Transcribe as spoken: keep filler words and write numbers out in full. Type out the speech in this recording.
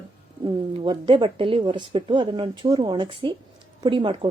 ಒದ್ದೆ ಬಟ್ಟೆಲಿ ಒರೆಸ್ಬಿಟ್ಟು ಅದನ್ನೊಂಚೂರು ಒಣಗಿಸಿ ಪುಡಿ ಮಾಡ್ಕೊಂಡು.